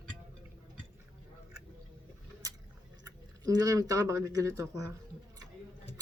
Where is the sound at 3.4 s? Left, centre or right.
Centre.